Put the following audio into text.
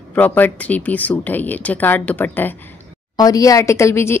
Proper 3 piece suit है ये, Jaccard दुपट्टा है। और ये आर्टिकल भी जी।